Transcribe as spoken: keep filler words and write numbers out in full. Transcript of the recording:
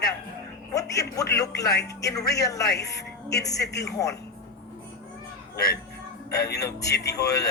Now, what it would look like in real life in City Hall. Right. Uh, you know, City Hall.